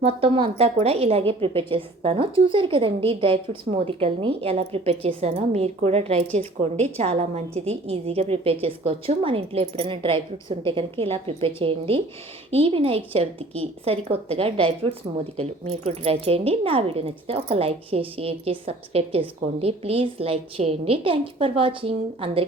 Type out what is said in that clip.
మొత్తం అంతా కూడా ఇలాగే ప్రిపేర్ చేస్తాను. చూసారు కదండి డ్రై ఫ్రూట్స్ మోదికల్ని ఎలా ప్రిపేర్ చేశానో. మీరు కూడా ట్రై చేసుకోండి, చాలా మంచిది, ఈజీగా ప్రిపేర్ చేసుకోవచ్చు. మన ఇంట్లో ఎప్పుడైనా డ్రై ఫ్రూట్స్ ఉంటే కనుక ఇలా ప్రిపేర్ చేయండి. ఈ వినాయక చవితికి సరికొత్తగా డ్రై ఫ్రూట్స్ మోదికలు మీరు కూడా ట్రై చేయండి. నా వీడియో నచ్చితే ఒక లైక్ చేసి, షేర్ చేసి, సబ్స్క్రైబ్ చేసుకోండి. ప్లీజ్ లైక్ చేయండి. Thank you for watching. అందరికీ.